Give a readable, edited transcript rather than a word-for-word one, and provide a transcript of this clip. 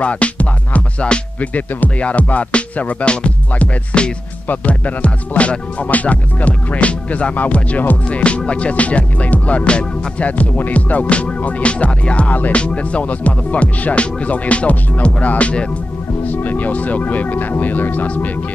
Rod, plotting homicide, vindictively out of odd, cerebellums like red seas. But blood better not splatter on my jacket's color cream, cause I might wet your whole team like Jesse ejaculate blood red. I'm tattooing East Oakland on the inside of your eyelid, then sewing those motherfuckers shut, cause only a soul should know what I did. Splitting your silk wig with that lyrics I spit, kid.